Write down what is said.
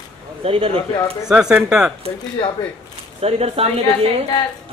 Sir इधर देखिए। Sir centre. Chunky जी यहाँ पे। सर इधर सामने देखिए।